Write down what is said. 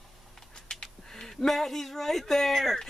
Matt, he's right there.